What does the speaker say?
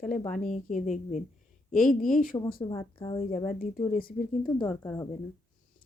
বানিয়ে খেয়ে দেখবেন। এই দিয়েই সমস্ত ভাত খাওয়া হয়ে যাবে, আর দ্বিতীয় রেসিপির কিন্তু দরকার হবে না।